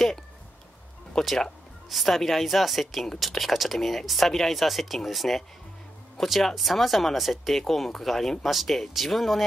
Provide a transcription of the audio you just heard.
で、こちら Stabilizer Setting、ちょっと光っちゃって見えない。 Stabilizer Setting ですね。こちら様々な設定項目がありまして、自分のね。